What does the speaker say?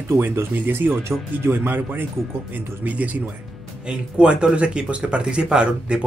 En 2018 y Joemar Guarecuco en 2019. En cuanto a los equipos que participaron,